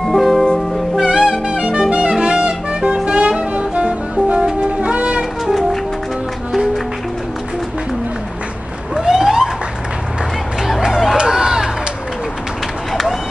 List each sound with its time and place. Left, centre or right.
0.0 s music: centre
1.0 s music: centre
1.5 s music: right
5.5 s music: centre
8.9 s police car: centre
10.8 s a sound: centre
11.1 s run: centre